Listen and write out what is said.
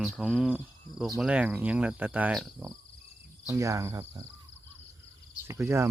ของโรคแมลงอิหยังแหละตายๆบางอย่างครับ สิพยายาม